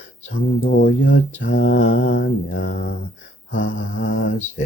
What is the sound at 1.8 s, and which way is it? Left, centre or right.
Speech, left.